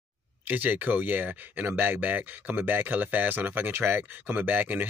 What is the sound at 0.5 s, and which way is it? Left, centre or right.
Speech, right.